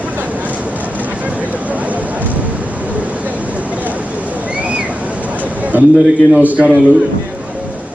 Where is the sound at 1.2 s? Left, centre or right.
Right.